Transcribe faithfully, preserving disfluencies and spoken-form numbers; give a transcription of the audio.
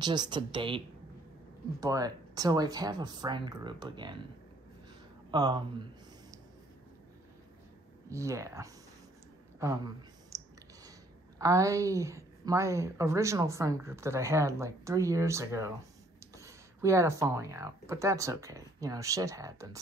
Just to date, but to like have a friend group again. Um, yeah. Um, I, my original friend group that I had like three years ago, we had a falling out, but that's okay. You know, shit happens.